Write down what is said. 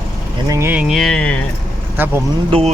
เห็นอย่างนี้อย่างนี้ ถ้าผมดู